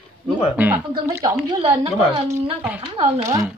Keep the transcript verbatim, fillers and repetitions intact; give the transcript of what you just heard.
Đúng rồi. Nhưng mà phân cưng phải trộn dưới lên nó có, nó còn thấm hơn nữa. Ừ.